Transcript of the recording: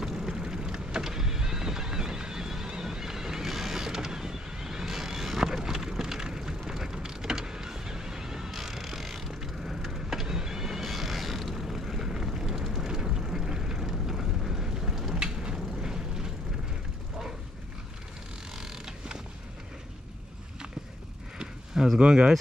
How's it going, guys?